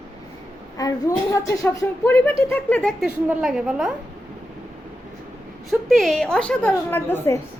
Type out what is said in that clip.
আর room হচ্ছে সবসময় পরিপাটি থাকলে দেখতে সুন্দর লাগে, বলো? সত্যি অসাধারণ লাগতেছে।